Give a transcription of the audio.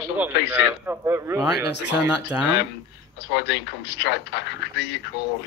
Right, let's turn that down. That's why I didn't come straight back. I could hear you calling.